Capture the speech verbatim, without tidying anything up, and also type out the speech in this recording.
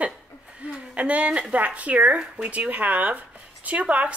And then back here, we do have two boxes.